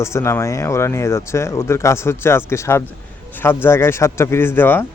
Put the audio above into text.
আস্তে নামাইয়ে ওরা নিয়ে যাচ্ছে। ওদের কাজ হচ্ছে আজকে সাত জায়গায় 7টা ফ্রিজ দেওয়া।